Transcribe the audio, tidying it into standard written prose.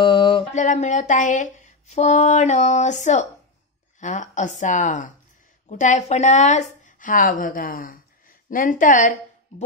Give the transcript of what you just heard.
आपल्याला मिळत आहे फणस. हा असा कुठं आहे फणस? हा बघा. नंतर.